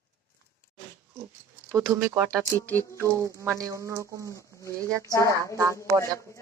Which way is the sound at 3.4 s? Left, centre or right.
Right.